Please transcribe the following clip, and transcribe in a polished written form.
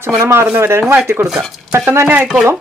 പച്ചമണം മാറുന്നവരെ വഴറ്റി കൊടുക്കുക. പെട്ടെന്ന് തന്നെ ആയിക്കോളും.